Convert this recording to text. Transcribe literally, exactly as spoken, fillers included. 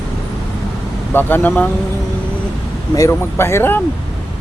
Baka namang mayroong magpahiram.